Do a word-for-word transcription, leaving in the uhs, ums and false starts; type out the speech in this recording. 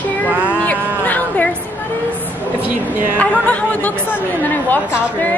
Wow. Mirror. You know how embarrassing that is? If you, yeah. I don't know how it looks on me, and then I walk out there.